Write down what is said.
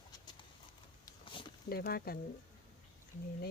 ได้พากัน อันนี้ใน